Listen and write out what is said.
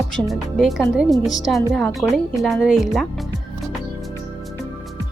Optional, ಬೇಕಂದರೆ ನಿಮ್ಗೆ ಇಷ್ಟ ಅಂದರೆ ಹಾಕ್ಕೊಳ್ಳಿ, ಇಲ್ಲಾಂದರೆ ಇಲ್ಲ.